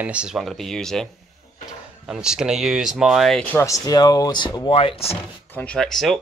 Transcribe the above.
And this is what I'm going to be using. I'm just going to use my trusty old white contract silk.